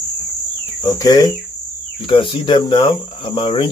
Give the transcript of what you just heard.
Okay, you can see them now. I'm arranging.